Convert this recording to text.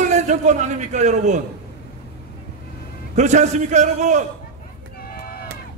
낸 정권 아닙니까, 여러분? 그렇지 않습니까, 여러분?